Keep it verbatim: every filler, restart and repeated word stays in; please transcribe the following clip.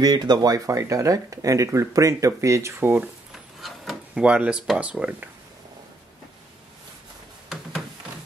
The Wi-Fi Direct, and it will print a page for wireless password.